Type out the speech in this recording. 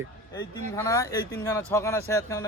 এই তিনখানা, এই তিনখানা, ছখানা, সাতখানা।